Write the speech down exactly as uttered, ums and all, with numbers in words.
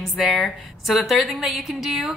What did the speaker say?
There. So the third thing that you can do